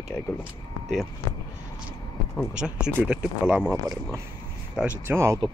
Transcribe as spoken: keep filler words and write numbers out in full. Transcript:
Ei kyllä tiedä. Onko se sytytetty palaamaan varmaan. Tai sitten se on auto.